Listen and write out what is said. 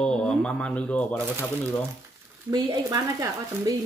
Or mama noodle, or whatever type of noodle. មីអីក៏បានដែរចាឲ្យតែមី។